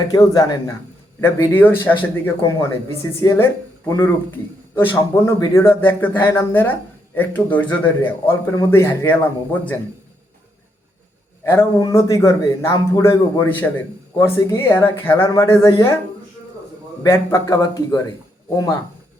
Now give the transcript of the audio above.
কেউ জানেন না। এটা ভিডিওর শেষের দিকে কম হলে বিসিসিএল এর পুনরূপ কি। তো সম্পূর্ণ ভিডিওটা দেখতে থাকেন আপনারা, একটু ধৈর্য ধরে, অল্পের মধ্যেই হারিয়ে এলাম, বুঝছেন। এরা উন্নতি করবে, নাম ফুটাইব বরিশালের। করছে কি, এরা খেলার মাঠে যাইয়া ব্যাট পাক্কা পাক্কি করে। ও মা।